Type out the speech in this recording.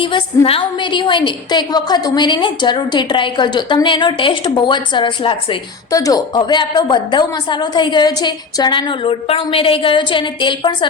દિવસ ના ઉમેરી હોય ને તો એક વખત ઉમેરીને જરૂરથી ટ્રાય કરજો, તમને એનો ટેસ્ટ બહુ જ સરસ લાગશે. તો જો, હવે આપણો બધો મસાલો થઈ ગયો છે, ચણાનો લોટ પણ ઉમેરાઈ ગયો છે અને તેલ પણ.